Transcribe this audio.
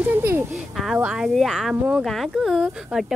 ଆଉ ଆଜି ଆମ ଗାଁକୁ ଅଟୋ।